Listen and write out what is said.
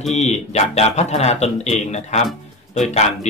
ที่อยากจะพัฒนาตนเองนะครับโดยการ